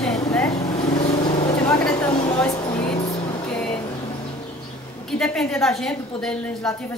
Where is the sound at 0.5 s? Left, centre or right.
Left.